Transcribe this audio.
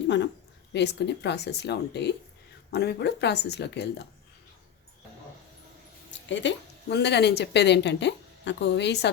మనం వేసుకునే ప్రాసెస్లో ఉంటాయి. మనం ఇప్పుడు ప్రాసెస్లోకి వెళ్దాం. అయితే ముందుగా నేను చెప్పేది ఏంటంటే, నాకు 1000